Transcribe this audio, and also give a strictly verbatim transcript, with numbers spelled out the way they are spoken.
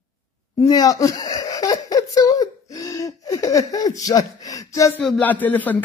Now, just, just la telefòn.